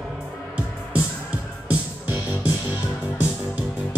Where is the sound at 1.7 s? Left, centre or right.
Centre.